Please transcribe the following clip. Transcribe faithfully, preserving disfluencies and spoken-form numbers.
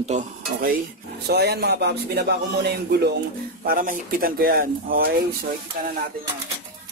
To, okay? So ayan mga paps, binaba ko muna yung gulong para mahigpitan ko yan. Okay, so higpitan na natin yan.